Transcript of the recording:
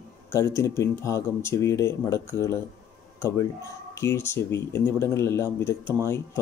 കഴുത്തിന് പിൻഭാഗം, ചെവിയുടെ മടക്കുകൾ, കവിൾ, കീഴ്ച്ചെവി എന്നിവിടങ്ങളിലെല്ലാം വിദഗ്ധമായി.